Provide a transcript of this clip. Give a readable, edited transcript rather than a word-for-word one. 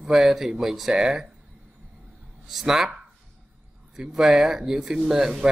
V thì mình sẽ snap, phím V á, giữ phím V.